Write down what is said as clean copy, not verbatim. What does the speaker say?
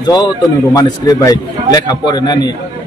Joto ni Roman script bai lekha porinani.